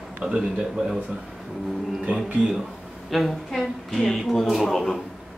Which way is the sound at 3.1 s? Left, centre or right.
Centre.